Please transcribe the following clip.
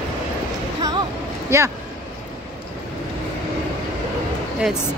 Yeah. It's